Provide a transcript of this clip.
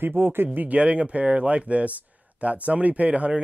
People could be getting a pair like this that somebody paid